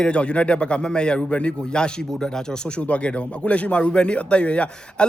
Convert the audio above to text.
တဲ့ကြောင့် United ဘက်ကမတ်မတ်ရ Ruben Neves ကိုရရှိဖို့အတွက်ဒါကျွန်တော်ဆုံးရှုံးသွားခဲ့တယ်ပေါ့။အခုလက်ရှိမှာ Ruben Neves အသက်အရွယ်ရအဲ့